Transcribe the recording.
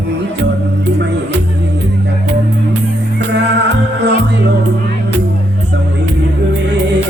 จนไม่มีจะคม รักลอยลม สวีทวี